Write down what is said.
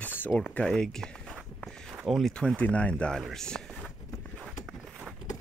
Orca egg, only $29.